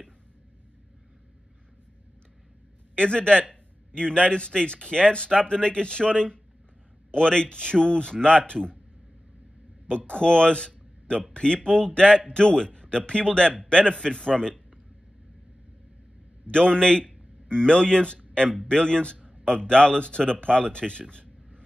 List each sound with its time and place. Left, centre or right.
3.0 s a man's voice: left
9.8 s a man's voice: left
16.5 s a man's voice: left